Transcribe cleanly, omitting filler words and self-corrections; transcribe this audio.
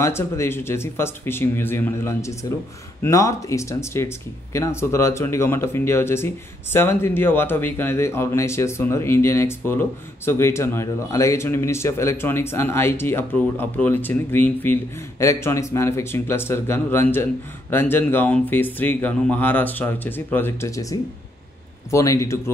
హిమాచల్ ప్రదేశ్ వచ్చేసి first fishing museum అనేది launch చేశారు నార్త్ ఈస్టర్న్ స్టేట్స్కి. ఓకేనా. సో తర్వాత చూడండి, గవర్నమెంట్ ఆఫ్ ఇండియా వచ్చేసి 7th India water week అనేది ఆర్గనైజ్ చేస్తున్నారు ఇండియన్ ఎక్స్పోలో, సో గ్రేటర్ నోయిడాలో. అలాగే చూడండి, ministry of electronics and IT approval ఇచ్చింది green field electronics manufacturing cluster గాను రంజన్ గాన్ ఫేజ్ 3 గాను మహారాష్ట్ర వచ్చేసి ప్రాజెక్ట్ వచ్చేసి 492 crore.